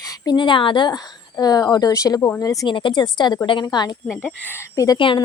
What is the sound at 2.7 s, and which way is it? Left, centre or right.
Speech, left.